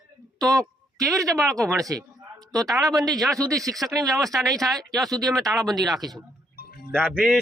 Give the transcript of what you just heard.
તો કેવી રીતે બાળકો ભણશે? તો તાળાબંધી જ્યાં સુધી શિક્ષકની વ્યવસ્થા નહીં થાય ત્યાં સુધી અમે તાળાબંધી રાખીશું. ડાભી.